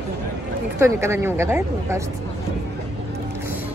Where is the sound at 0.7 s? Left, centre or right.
Centre.